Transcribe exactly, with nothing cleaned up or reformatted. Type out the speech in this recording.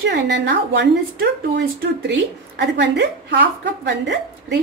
என்னன்னா one is to two is to three. அதுக்கு வந்து ஹாஃப் கப் வந்து.